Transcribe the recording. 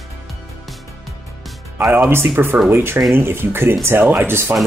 I obviously prefer weight training, if you couldn't tell. I just find